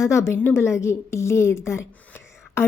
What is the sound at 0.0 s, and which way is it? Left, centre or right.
A woman's voice, centre.